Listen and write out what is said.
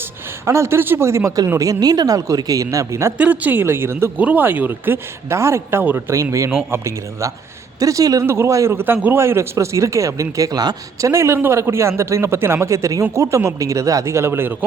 ஆனால் திருச்சி பகுதி மக்களினுடைய நீண்ட நாள் கோரிக்கை என்ன அப்படின்னா, திருச்சியில் இருந்து குருவாயூருக்கு டைரெக்டாக ஒரு ட்ரெயின் வேணும் அப்படிங்கிறது தான். திருச்சியிலிருந்து குருவாயூருக்கு தான் குருவாயூர் எக்ஸ்பிரஸ் இருக்கே அப்படின்னு கேட்கலாம். சென்னையிலிருந்து வரக்கூடிய அந்த ட்ரெயினை பற்றி நமக்கே தெரியும், கூட்டம் அப்படிங்கிறது அதிக அளவில் இருக்கும்.